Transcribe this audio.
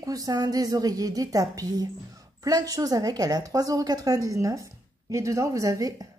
Coussins, des oreillers, des tapis, plein de choses avec. Elle est à 3,99 €. Et dedans, vous avez